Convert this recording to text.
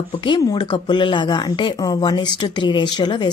కప్పుకి 3 కప్పుల లాగా అంటే 1:3 రేషియోలో.